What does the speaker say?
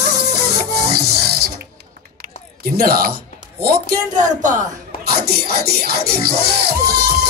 என்னடா? ஓகேன்றாருப்பா. அடி அடி அடி.